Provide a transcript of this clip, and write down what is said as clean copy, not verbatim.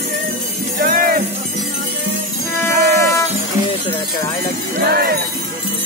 ये चढ़ाए लगी।